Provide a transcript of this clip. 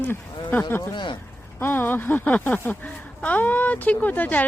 아유, 잘 노네. 어, 친구도 잘.